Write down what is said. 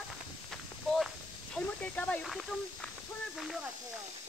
뭐 잘못될까봐 이렇게 좀 손을 본 것 같아요.